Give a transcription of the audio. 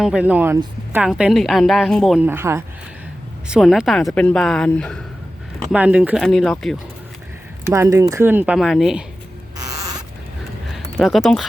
ไปนอนกางเต็นท์อีกอันได้ข้างบนนะคะ ส่วนหน้าต่างจะเป็นบาน บานดึงขึ้นอันนี้ล็อกอยู่ บานดึงขึ้นประมาณนี้ แล้วก็ต้อง